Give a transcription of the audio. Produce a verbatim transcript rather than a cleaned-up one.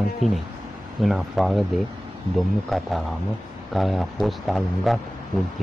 Cantinei, în afară de domnul Cataramă, care a fost alungat.